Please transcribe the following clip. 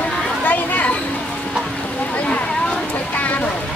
Đây nè. Đây.